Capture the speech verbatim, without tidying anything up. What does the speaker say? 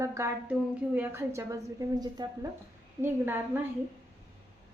गाठ देऊन घेऊया खालच्या बाजूने, म्हणजे ते आपलं निघणार नाही.